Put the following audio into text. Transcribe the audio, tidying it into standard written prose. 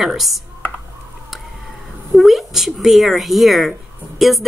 Which bear here is the